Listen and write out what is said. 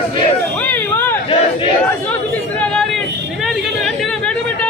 We want Ashutosh Mishra గారి నివేదికను వెంటనే బయటపెట్టాలి.